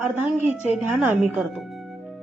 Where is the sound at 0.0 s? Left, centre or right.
Centre.